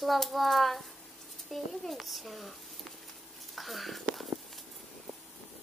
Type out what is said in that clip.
Слова. Видите? Как?